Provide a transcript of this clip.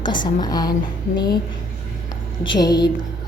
Kasamaan ni Jade.